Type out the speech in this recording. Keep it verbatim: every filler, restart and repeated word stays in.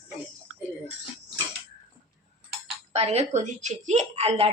பாருங்க, கொதிச்சிச்சு அந்த.